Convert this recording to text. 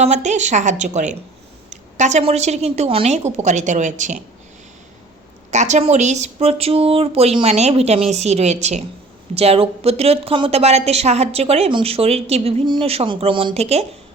কমাতে সাহায্য করে। কাঁচামরিচের কিন্তু অনেক উপকারিতা রয়েছে। কাঁচামরিচ প্রচুর পরিমাণে ভিটামিন সি রয়েছে, যা রোগ প্রতিরোধ ক্ষমতা বাড়াতে সাহায্য করে এবং শরীরকে বিভিন্ন সংক্রমণ থেকে।